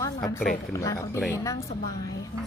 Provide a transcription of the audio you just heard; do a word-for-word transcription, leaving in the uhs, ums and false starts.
อัปเกรดขึ้นมา ร้านเขา อัปเกรด ดีนั่งสบาย